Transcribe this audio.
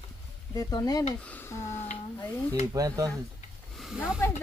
De toneles. Ah. Ahí. Sí, pues entonces. No, pues.